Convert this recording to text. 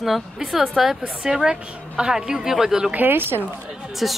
Noget. Vi sidder stadig på Sirek og har et liv. Vi rykkede location til.